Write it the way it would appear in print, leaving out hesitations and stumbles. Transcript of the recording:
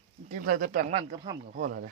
จริงๆใส่แต่แป้งมันกับห้ำก็พอแล้วเด้